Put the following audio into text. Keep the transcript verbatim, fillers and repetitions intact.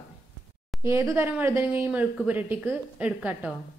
ഏതു തരം വഴുതനങ്ങയും മെഴുക്ക് പുരട്ടിക്ക് എടുക്കാട്ടോ.